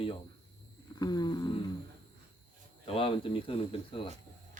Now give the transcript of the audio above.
ไม่ยอม อืม แต่ว่ามันจะมีเครื่องหนึ่งเป็นเครื่องหลัก